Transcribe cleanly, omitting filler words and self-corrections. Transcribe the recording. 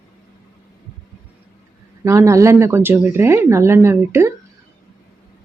நான் நல்லெண்ணெய் கொஞ்சம் விடுறேன். நல்லெண்ணெய் விட்டு.